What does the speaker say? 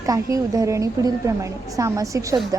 काही उदाहरणे पुढीलप्रमाणे. सामासिक शब्द.